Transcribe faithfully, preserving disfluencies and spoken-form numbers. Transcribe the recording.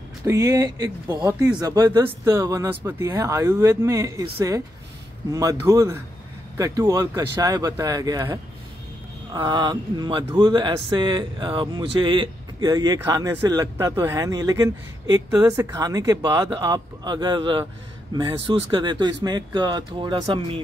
तो ये एक बहुत ही ज़बरदस्त वनस्पति है। आयुर्वेद में इसे मधुर, कटु और कषाय बताया गया है। आ, मधुर ऐसे आ, मुझे ये खाने से लगता तो है नहीं, लेकिन एक तरह से खाने के बाद आप अगर महसूस करें तो इसमें एक थोड़ा सा मीठा।